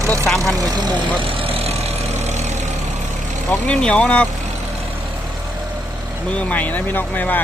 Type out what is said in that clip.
รถ3,000กว่าชั่วโมงครับ ออกเหนียวๆนะครับ มือใหม่นะพี่น้องไม่ว่า